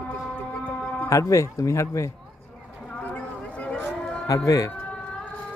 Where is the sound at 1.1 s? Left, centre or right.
Left.